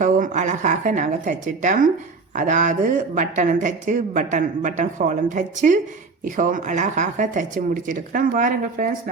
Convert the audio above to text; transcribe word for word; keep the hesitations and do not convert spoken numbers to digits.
மிகவும் அழகாக நாங்கள் தைச்சிட்டோம். அதாவது பட்டனும் தைச்சு, பட்டன் பட்டன் ஹோலும் தைச்சு மிகவும் அழகாக தைச்சு முடிச்சிருக்கிறோம். பாருங்கள் ஃப்ரெண்ட்ஸ்.